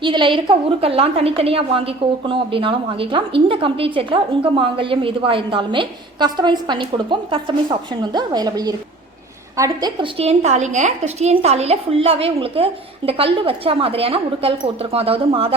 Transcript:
இதில் இருக்க உருக்கெல்லாம் தனித்தனியாக வாங்கி கோர்க்கணும் அப்படின்னாலும் வாங்கிக்கலாம். இந்த கம்ப்ளீட் செட்டில் உங்கள் மாங்கல்யம் எதுவாக இருந்தாலுமே கஸ்டமைஸ் பண்ணி கொடுப்போம். கஸ்டமைஸ் ஆப்ஷன் வந்து அவைலபிள் இருக்குது. அடுத்து கிறிஸ்டியன் தாலிங்க. கிறிஸ்டியன் தாலியில் ஃபுல்லாகவே உங்களுக்கு இந்த கல் வச்ச மாதிரியான உருக்கல் கொடுத்துருக்கோம். அதாவது மாதா.